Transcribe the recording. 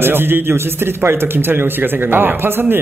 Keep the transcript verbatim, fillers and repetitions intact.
디제이 디오씨 스트리트 파이터 김철영 씨가 생각나네요. 아, 판사님.